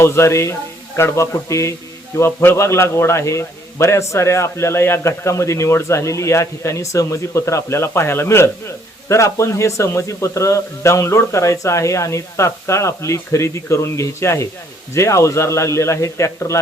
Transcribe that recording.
अवजारे, कडबाकुटी किंवा फळबाग लागवड आहे. बऱ्याच साऱ्या आपल्याला या घटकामध्ये निवड झालेली या ठिकाणी सहमतीपत्र आपल्याला पाहायला मिळेल. तर आपण हे सहमतीपत्र डाउनलोड करायचं आहे आणि तात्काळ आपली खरेदी करून घ्यायची आहे. जे अवजार लागलेलं आहे, ट्रॅक्टर.